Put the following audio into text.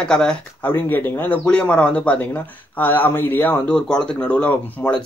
கதை அப்படின்னு கேட்டிங்கன்னா, இந்த புளிய மரம் வந்து பார்த்தீங்கன்னா அமைதியாக வந்து ஒரு குளத்துக்கு நடுவில் முளைச்சி.